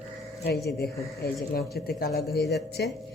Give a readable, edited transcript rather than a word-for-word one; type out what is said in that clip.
এই যে দেখুন, এই যে মাংস থেকে আলাদা হয়ে যাচ্ছে।